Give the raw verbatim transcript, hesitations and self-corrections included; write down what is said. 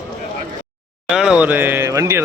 ஒரு வண்டி.